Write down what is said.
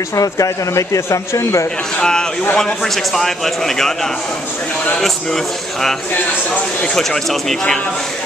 Just one of those guys going to make the assumption, but Yeah, 146.5 led from the gun. It was smooth. The coach always tells me you can't.